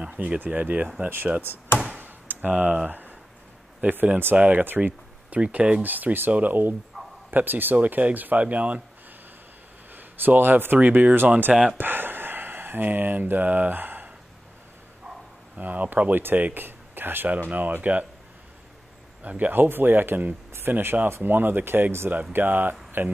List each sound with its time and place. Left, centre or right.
0.0 s speech: right
2.0 s a sound: right
2.5 s speech: right
5.8 s speech: right
9.9 s speech: right
11.5 s speech: centre
11.8 s a sound: right
15.5 s speech: right
19.2 s speech: right